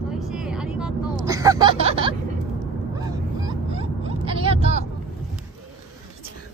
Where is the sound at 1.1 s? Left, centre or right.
Centre.